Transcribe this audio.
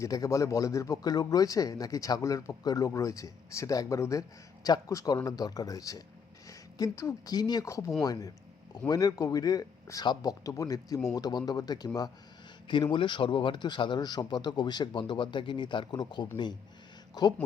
যেটাকে বলে বলদের পক্ষে লোক রয়েছে নাকি ছাগলের পক্ষে লোক রয়েছে, সেটা একবার ওদের চাক্ষুষ করানোর দরকার রয়েছে। কিন্তু কী নিয়ে ক্ষোভ হুমায়ুনের? হুমায়ুনের কবিরের সাফ বক্তব্য, নেত্রী মমতা বন্দ্যোপাধ্যায় কিংবা তৃণমূলের সর্বভারতীয় সাধারণ সম্পাদক অভিষেক বন্দ্যোপাধ্যায়কে নিয়ে তার কোনো ক্ষোভ নেই। ক্ষোভ।